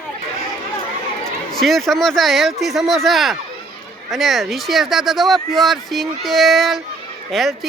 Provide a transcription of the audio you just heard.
Shiv samosa, healthy samosa. અને વિશેષતા તો જુઓ, પ્યોર સિંગ તેલ, હેલ્થી.